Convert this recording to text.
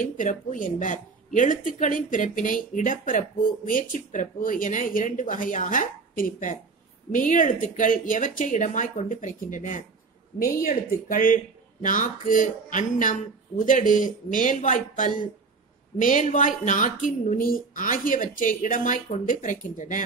பிறப்பு என்பர். எழுத்துக்களின் பிறப்பினை இடப்பிறப்பு, முயற்சி பிறப்பு என இரண்டு வகையாக பிரிப்பர். மெய்யெழுத்துக்கள் எவற்றை இடமாய் கொண்டு பிறக்கின்றன? மெய்யெழுத்துக்கள் நாக்கு, அன்னம், உதடு, மேல்வாய்ப்பல், மேல்வாய் நாக்கின் நுனி ஆகியவற்றை இடமாய் கொண்டு பிறக்கின்றன.